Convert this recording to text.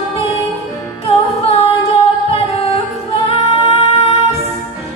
Go find a better class.